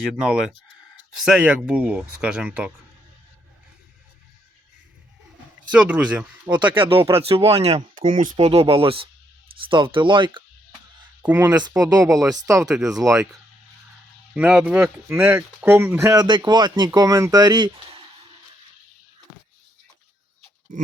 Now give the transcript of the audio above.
З'єднали все як було, скажімо так. Все, друзі, отаке доопрацювання. Кому сподобалось, ставте лайк. Кому не сподобалось, ставте дизлайк. Неадекватні коментарі.